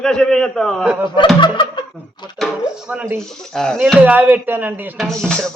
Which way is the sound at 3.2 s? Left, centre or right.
Centre.